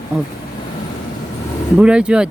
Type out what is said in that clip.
물을 주어.